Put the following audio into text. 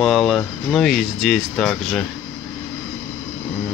Мало. Ну и здесь также.